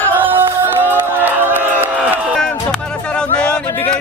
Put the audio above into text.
So para sa round na yun, ibigay